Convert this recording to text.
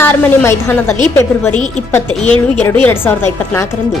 ಅರಮನೆ ಮೈದಾನದಲ್ಲಿ ಫೆಬ್ರವರಿ 27/2/2024ರಂದು.